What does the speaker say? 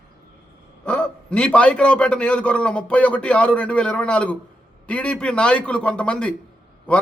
నీ పాయకరావుపేట నియోజకవర్గంలో 31/6/2024 టీడీపీ నాయకులు కొంతమంది.